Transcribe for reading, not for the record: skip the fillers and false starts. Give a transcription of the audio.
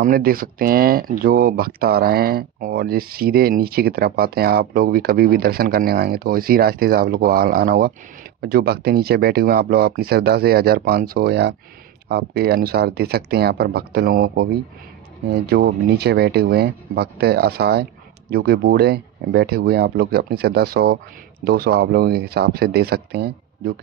सामने देख सकते हैं जो भक्त आ रहे हैं और ये सीधे नीचे की तरफ आते हैं। आप लोग भी कभी भी दर्शन करने आएंगे तो इसी रास्ते से आप लोग को आना होगा। और जो भक्त नीचे बैठे हुए हैं आप लोग अपनी श्रद्धा से 1000-500 या आपके अनुसार दे सकते हैं। यहाँ पर भक्त लोगों को भी जो नीचे बैठे हुए हैं भक्त असहाय जो कि बूढ़े बैठे हुए हैं, आप लोग अपनी श्रद्धा 100-200 आप लोगों के हिसाब से दे सकते हैं। जो कि।